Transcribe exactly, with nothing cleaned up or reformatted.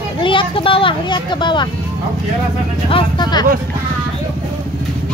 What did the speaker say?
Lihat ke bawah, lihat ke bawah. Oh, kakak.